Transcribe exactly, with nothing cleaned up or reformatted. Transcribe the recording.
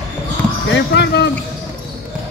Stay in front of him.